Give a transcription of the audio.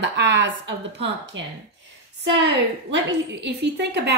The eyes of the pumpkin. So let me, if you think about